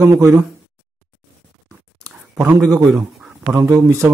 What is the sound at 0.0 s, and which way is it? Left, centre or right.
Speech, right.